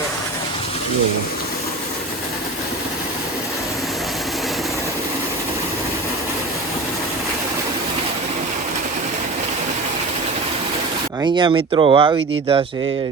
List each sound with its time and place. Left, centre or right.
11.2 s speech: centre